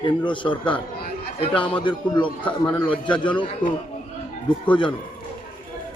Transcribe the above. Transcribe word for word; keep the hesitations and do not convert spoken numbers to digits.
কেন্দ্র সরকার, এটা আমাদের খুব লক্ষ্য মানে লজ্জাজনক, খুব দুঃখজনক।